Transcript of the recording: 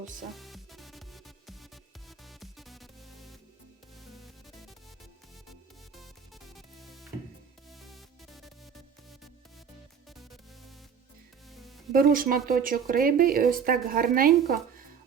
Беру шматочок риби і ось так гарненько.